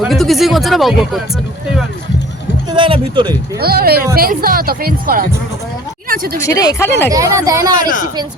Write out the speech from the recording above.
কিন্তু কিছুই করছে না, বক বক করছে। ঢুকতে দেয় না ভিতরে। ফেন্স দেওয়া তো, ফেন্স করা। সেটা এখানে নাকি? দেয় না, দেয় না, আর ফেন্স।